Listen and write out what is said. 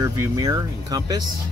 Rear view mirror and compass.